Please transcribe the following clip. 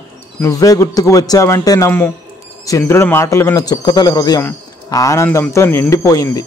నువ్వే గుర్తుకు వచ్చావంటే నమ్ము. చంద్రుడి మాటలు విన్న చుక్కతల్లి హృదయం ఆనందంతో నిండిపోయింది.